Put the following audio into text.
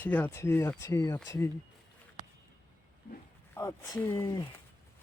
আছি আছি আছি আছি।